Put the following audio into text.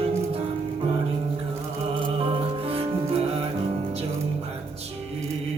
말인가. 난 인정받지.